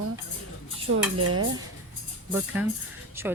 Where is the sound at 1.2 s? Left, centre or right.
Right.